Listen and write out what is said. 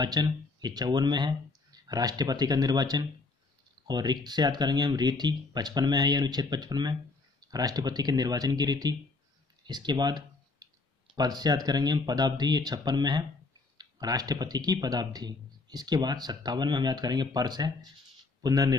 निर्वाचन, ये 54 में है, राष्ट्रपति का निर्वाचन। और रिक्त से याद करेंगे हम रीति, 55 में है ये अनुच्छेद 55 में, राष्ट्रपति के निर्वाचन की रीति। इसके बाद पद से याद करेंगे हम पदावधि, ये 56 में है, राष्ट्रपति की पदावधि। इसके बाद 57 में हम याद करेंगे पर से पुनर्निर्वाचन।